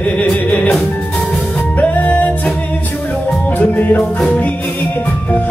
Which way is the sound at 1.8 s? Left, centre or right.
Left.